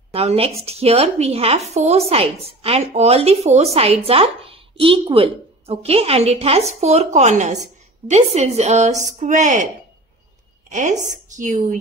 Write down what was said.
Now next here we have four sides and all the four sides are equal. Okay, and it has four corners. This is a square. S-Q-U-A-R-E.